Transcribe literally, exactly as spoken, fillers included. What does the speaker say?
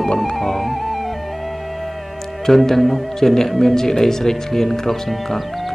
បុណ្យផង។ ជនទាំងនោះជាអ្នកមានសេចក្តីស្រេកឃ្លានគ្របសង្កត់។